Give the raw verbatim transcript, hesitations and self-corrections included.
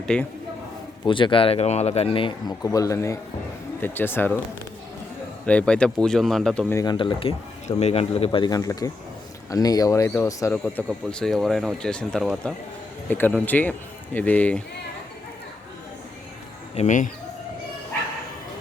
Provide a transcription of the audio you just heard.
పూజ కార్యక్రమాలకు అన్నీ మొక్కుబళ్ళని తెచ్చేసారు. రేపైతే పూజ ఉందంట తొమ్మిది గంటలకి, తొమ్మిది గంటలకి పది గంటలకి అన్నీ ఎవరైతే వస్తారో కొత్త కపుల్స్ ఎవరైనా వచ్చేసిన తర్వాత ఇక్కడ నుంచి ఇది ఏమి.